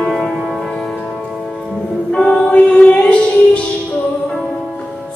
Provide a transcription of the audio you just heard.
Môj Ježiško.